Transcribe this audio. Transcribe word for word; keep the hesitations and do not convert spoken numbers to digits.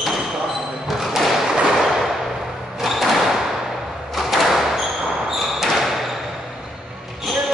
Stop.